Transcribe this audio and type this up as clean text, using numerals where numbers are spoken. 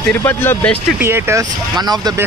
తిరుపతిలో best theatres, one of the best.